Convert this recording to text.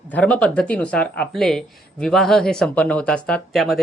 धर्मपद्धतीनुसार आपले विवाह हे संपन्न होत असतात. त्यामध्ये.